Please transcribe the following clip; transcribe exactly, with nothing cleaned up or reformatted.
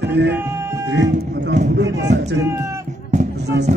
Ring matang hudun pasachin.